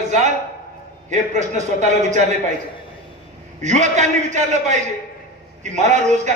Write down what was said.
जाल? हे प्रश्न स्वतःला विचारले पाहिजे. युवकांनी विचारलं पाहिजे की मला रोजगार.